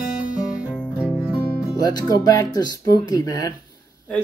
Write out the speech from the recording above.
Let's go back to Spooky, man.